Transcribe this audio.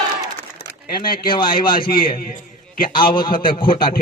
એને કહેવા આવ્યા છીએ કે આ વખતે ખોટા.